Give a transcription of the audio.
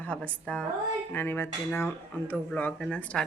ಅವಸ್ಥಾ. ನಾನಿವತ್ತಿನ ಒಂದು ವ್ಲಾಗನ್ನು ಸ್ಟಾರ್ಟ್.